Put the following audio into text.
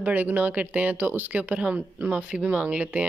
बड़े गुनाह करते हैं तो उसके ऊपर हम माफ़ी भी मांग लेते हैं।